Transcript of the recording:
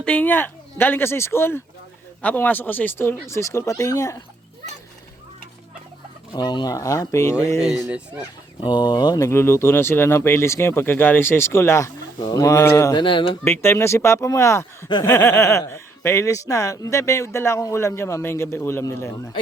Pati niya, galing ka sa school? Ah, pumasok ka sa school pati niya. Oo nga, ah, Payless. Payless nga. Oo, nagluluto na sila ng Payless ngayon pagkagaling sa school ah. Oo, merienda na, no? Big time na si Papa mo ah. Payless na. Hindi, may dala akong ulam dyan, mamayang gabi ulam nila. Na.